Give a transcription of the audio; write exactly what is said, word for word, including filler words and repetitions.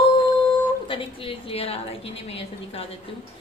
पता नहीं clear clear आ रहा है कि नहीं, मैं ऐसे दिखा देती हूँ।